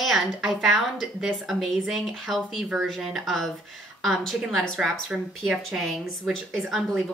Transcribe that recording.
And I found this amazing healthy version of chicken lettuce wraps from P.F. Chang's, which is unbelievable.